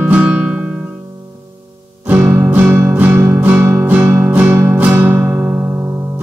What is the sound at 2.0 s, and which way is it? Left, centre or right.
Music, right.